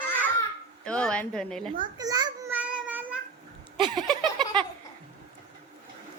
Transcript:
તો વાંધો નહીં લે. મોકલાવ મારા વાલા.